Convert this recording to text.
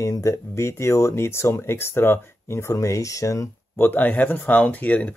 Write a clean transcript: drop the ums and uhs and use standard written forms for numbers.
In the video need some extra information. What I haven't found here in the